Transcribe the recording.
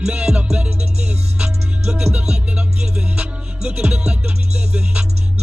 Man, I'm better than this. Look at the life that I'm giving. Look at the life that we living.